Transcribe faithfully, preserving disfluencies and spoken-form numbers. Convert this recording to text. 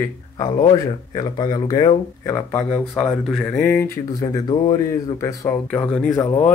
A loja, ela paga aluguel, ela paga o salário do gerente, dos vendedores, do pessoal que organiza a loja.